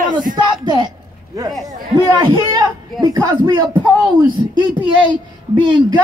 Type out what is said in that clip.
Want to stop that. Yes. We are here because we oppose EPA being